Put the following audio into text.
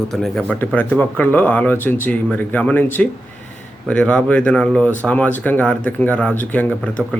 జరుగుతున్నాయి. కాబట్టి ప్రతి ఒక్కళ్ళు ఆలోచించి మరి గమనించి మరి రాబోయే దినాల్లో సామాజికంగా, ఆర్థికంగా, రాజకీయంగా ప్రతి ఒక్కళ్ళు.